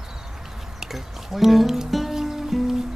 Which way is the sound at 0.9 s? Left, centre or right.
Centre.